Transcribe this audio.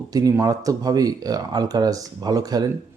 তিনি মারাত্মকভাবেই আলকারাজ ভালো খেলেন।